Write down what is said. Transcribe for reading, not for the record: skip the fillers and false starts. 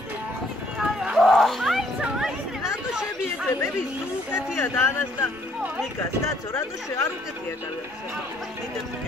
რატო შემიეგრე? ბები სულ უკეთია და ანას და ნიკას, კაცო, რატო არ უკეთია კარგად? დიდებს.